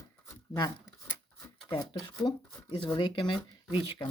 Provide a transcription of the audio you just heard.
на тертушку із великими вічками.